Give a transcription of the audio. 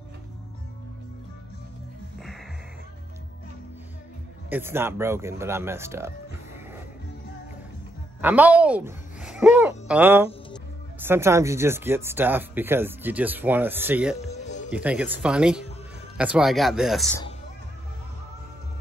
It's not broken, but I messed up. I'm old. Sometimes you just get stuff because you just want to see it. You think it's funny. That's why I got this.